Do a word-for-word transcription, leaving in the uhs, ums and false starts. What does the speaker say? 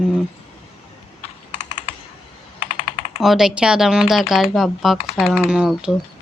Oradaki adamın da galiba bug falan oldu.